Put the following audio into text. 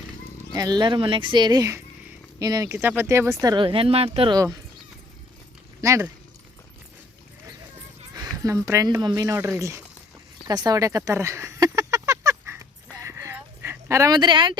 ಎಲ್ಲರೂ ಮನೆಗೆ ಸೇರಿ ಏನೇನು ಕಿತಾಪತಿ ಎಬ್ಬಿಸ್ತಾರೋ, ಏನೇನು ಮಾಡ್ತಾರೋ. ನಡ್ರಿ. ನಮ್ಮ ಫ್ರೆಂಡ್ ಮಮ್ಮಿ ನೋಡ್ರಿ, ಇಲ್ಲಿ ಕಸ ಹೊಡ್ಯಾಕತ್ತಾರ. ಆರಾಮದ್ರಿ ಆಂಟಿ?